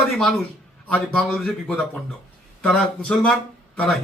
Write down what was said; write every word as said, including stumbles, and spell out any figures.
মানুষ আজ বাংলাদেশে বিপদাপন্ন। তারা মুসলমান, তারা।